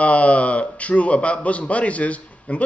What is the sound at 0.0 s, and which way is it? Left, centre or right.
Speech, left.